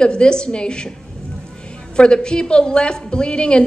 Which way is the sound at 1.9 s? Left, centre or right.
Centre.